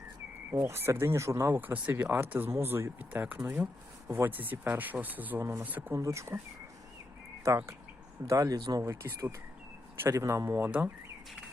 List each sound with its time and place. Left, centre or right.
0.5 s speech: right
5.9 s speech: right
7.4 s speech: right
8.5 s speech: right
8.8 s speech: right